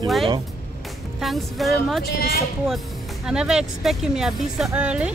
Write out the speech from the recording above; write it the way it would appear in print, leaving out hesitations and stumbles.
Wife, thanks very much for the support. I never expect you may be so early.